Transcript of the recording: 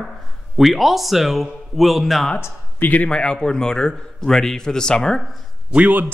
We also will not be getting my outboard motor ready for the summer. We will